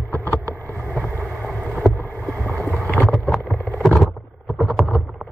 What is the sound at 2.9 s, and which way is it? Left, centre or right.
Boat, centre.